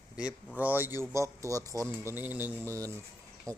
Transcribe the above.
เวฟ100 U-Box ตัวทนตัวนี้16,000